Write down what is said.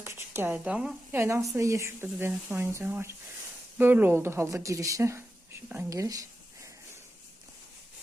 Küçük geldi ama yani aslında iyi, şurada da Deniz oyuncağı var. Böyle oldu halı girişi. Şuradan giriş.